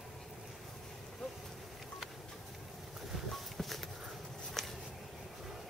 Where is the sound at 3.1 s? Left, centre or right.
Centre.